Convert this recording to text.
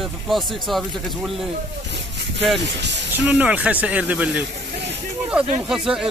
في البلاستيك صافي كتولي كارثة. شنو نوع الخسائر دابا اللي؟ هادو الخسائر.